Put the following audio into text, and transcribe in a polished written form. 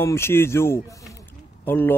شيزو. الله.